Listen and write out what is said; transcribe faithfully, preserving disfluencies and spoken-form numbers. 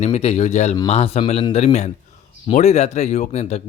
નિમિત્તે યોજાયેલ મહાસંમેલન દરમિયાન મોડી રાત્રે યુવકને ધક.